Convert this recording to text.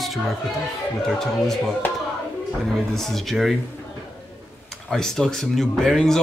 To work with their toes, but anyway, this is Jerry. I stuck some new bearings.